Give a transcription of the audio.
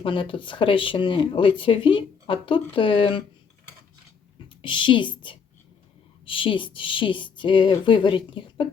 У мене тут схрещені лицьові, а тут 6, 6, 6 виворітніх.